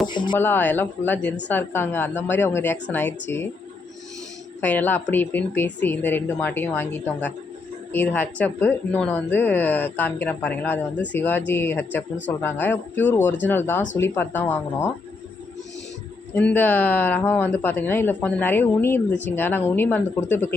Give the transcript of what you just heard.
கும்பலாக எல்லாம் ஃபுல்லாக ஜென்ஸாக இருக்காங்க, அந்த மாதிரி அவங்க ரியாக்ஷன் ஆயிடுச்சு. ஃபைனலாக அப்படி இப்படின்னு பேசி இந்த ரெண்டு மாட்டையும் வாங்கிட்டோங்க. இது ஹச்சப்பு, இன்னொன்று வந்து காமிக்கிறேன் பாருங்களா. அது வந்து சிவாஜி ஹச்சப்புன்னு சொல்கிறாங்க. ப்யூர் ஒரிஜினல் தான், சுழி பார்த்து தான் வாங்கினோம். இந்த ரகம் வந்து பார்த்திங்கன்னா இதில் கொஞ்சம் நிறைய உனி இருந்துச்சுங்க. நாங்கள் உனி மருந்து கொடுத்து இப்போ.